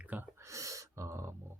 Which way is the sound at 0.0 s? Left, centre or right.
Centre.